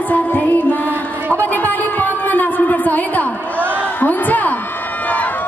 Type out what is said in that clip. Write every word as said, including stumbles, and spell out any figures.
साथैमा अब नेपाली पदमा नाच्नुपर्छ है त, हुन्छ।